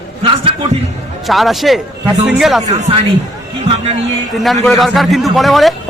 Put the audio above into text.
কাজটা কঠিন। 4 আসে না সিঙ্গেল আসে? আনসারি কি ভাবনা নিয়ে 3 রান করে দরকার, কিন্তু বলে বলে।